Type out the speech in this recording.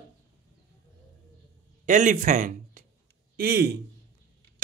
Elephant, E.